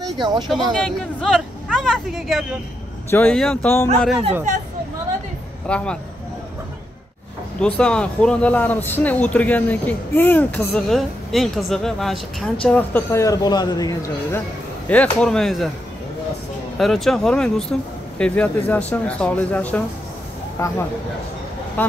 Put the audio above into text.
Ekan oshxona. Tug'ilgan kun zo'r, hammasiga gap yo'q. Joyi ham, taomlari ham zo'r. Молодец. Rahmat. Do'stlar, mana xo'randalarimiz shunday o'tirgandan keyin eng qizig'i mana shu qancha vaqtda tayyor bo'ladi degan joyida. Hormangizlar. Xayratjon, hormang do'stim. Kayfiyatingiz yaxshimi? Sog'ligingiz yaxshimi? Rahmat.